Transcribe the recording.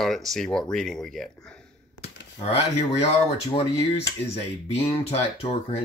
On it and see what reading we get. All right, here we are. What you want to use is a beam type torque wrench.